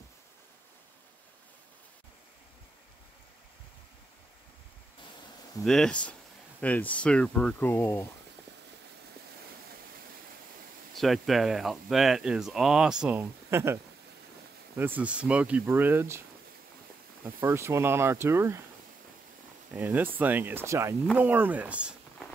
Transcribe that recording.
This is super cool. Check that out. That is awesome. This is Smoky Bridge, the first one on our tour. And this thing is ginormous.